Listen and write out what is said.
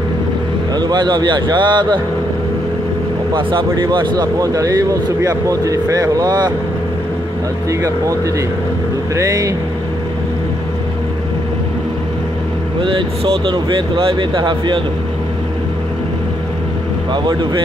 Dando mais uma viajada. Vamos passar por debaixo da ponte ali, vamos subir a ponte de ferro lá. A antiga ponte do trem. Depois a gente solta no vento lá e vem tarrafiando. A favor do vento.